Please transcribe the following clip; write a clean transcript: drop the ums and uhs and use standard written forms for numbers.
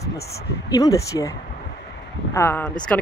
Christmas, even this year. And it's going to